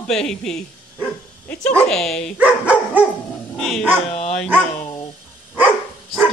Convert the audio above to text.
Baby. It's okay. Yeah, I know.